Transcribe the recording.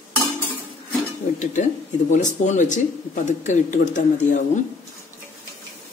ഇട്ടിട്ട് ഇതുപോലെ സ്പൂൺ വെച്ച് പതുക്കെ ഇട്ട് കൊടുത്താൽ മതിയാവും.